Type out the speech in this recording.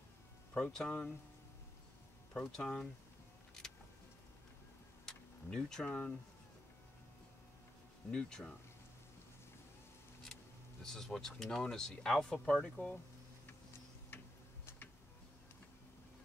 Proton, proton, neutron, neutron. This is what's known as the alpha particle.